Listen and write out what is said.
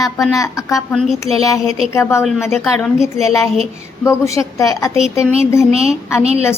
आपण कापून घेतलेले आहेत, एका बाउलमध्ये काढून घेतलेलं आहे, बघू शकताय. आता इथं मी धने आणि लसूण.